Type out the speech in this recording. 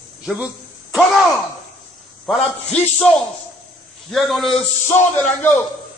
Je vous commande par la puissance qui est dans le sang de l'agneau.